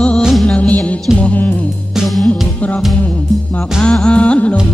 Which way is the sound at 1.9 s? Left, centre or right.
Centre.